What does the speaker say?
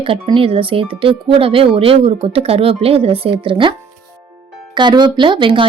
Cut பண்ணி இதில் சேர்த்துட்டு கூடவே ஒரே ஒரு கொத்து கருவேப்பிலை இதில் சேர்த்துருங்க. கருவேப்பிலை வெங்காயம்.